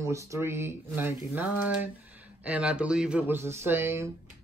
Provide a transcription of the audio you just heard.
Was $3.99, and I believe it was the same.